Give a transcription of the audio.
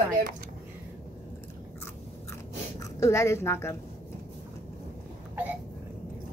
Ooh, that is not good.